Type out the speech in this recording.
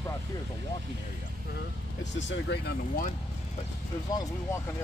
Across here is a walking area. It's disintegrating onto one, but as long as we walk on the